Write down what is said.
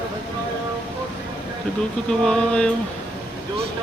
Dugo kawayo.